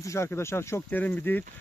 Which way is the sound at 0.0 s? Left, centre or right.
Left.